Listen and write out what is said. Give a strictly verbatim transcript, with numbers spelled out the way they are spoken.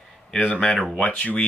It doesn't matter what you eat.